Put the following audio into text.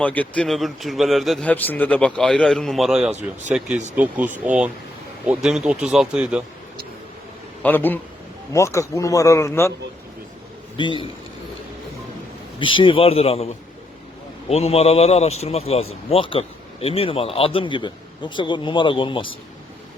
Gittiğin öbür türbelerde de hepsinde de bak ayrı ayrı numara yazıyor. 8, 9, 10, o demin 36 idi. Hani bu muhakkak bu numaralarından bir şey vardır hani bu. O numaraları araştırmak lazım. Muhakkak. Eminim hani adım gibi. Yoksa numara konmaz.